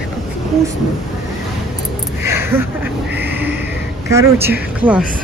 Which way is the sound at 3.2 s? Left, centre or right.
Right.